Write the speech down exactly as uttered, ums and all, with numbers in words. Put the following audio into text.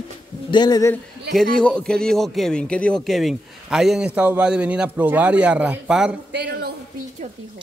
Dele, dele. ¿Qué dijo, qué dijo Kevin? ¿Qué dijo Kevin? Ahí en estado va de venir a probar y a raspar. Pero los bichos, dijo.